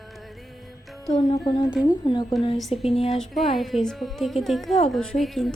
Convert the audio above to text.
তো অন্য কোনো দিন অন্য কোনো রেসিপি নিয়ে আসবো। আর ফেসবুক থেকে দেখলে অবশ্যই কিন্তু।